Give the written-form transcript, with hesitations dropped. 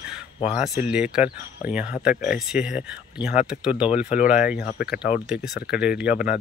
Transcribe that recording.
वहाँ से लेकर और यहाँ तक ऐसे है, यहाँ तक तो डबल फ्लोर आया है, यहाँ पे कटआउट दे के सर्कल एरिया बना।